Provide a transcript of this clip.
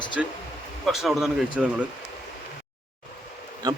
First ഭക്ഷണം അവിടെ നിന്നാണ് കഴിച്ചത് ഞങ്ങൾ. ഞാൻ.